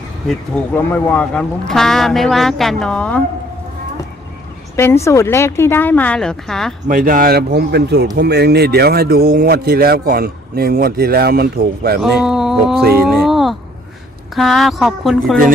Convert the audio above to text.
ผิดถูกเราไม่ว่ากันผมทำ ค่ะ ไว้ ไม่ว่ากันเนาะเป็นสูตรเลขที่ได้มาเหรอคะ ไม่ได้แล้วผมเป็นสูตรผมเองนี่เดี๋ยวให้ดูงวดที่แล้วก่อน นี่งวดที่แล้วมันถูกแบบนี้64นี่ ค่ะ ขอบคุณคุณลุง